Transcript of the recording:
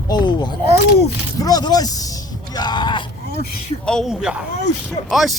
어우, 어우, 들어와, 들어와, 씨. 야, 어우, 야. 아이씨.